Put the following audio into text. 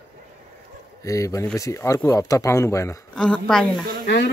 ए, भनेपछि अर्को हप्ता पाउनु भएन? पाएन।